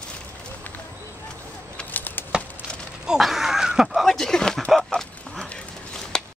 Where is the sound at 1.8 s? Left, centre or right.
Left.